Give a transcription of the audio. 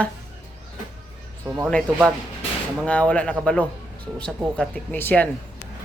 So mao na tubag sa mga wala nakabalo. So usa ko ka technician.